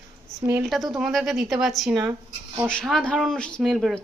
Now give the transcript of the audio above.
স্মেলটা তো তোমাদেরকে দিতে পারছি না, অসাধারণ স্মেল বেরোচ্ছে।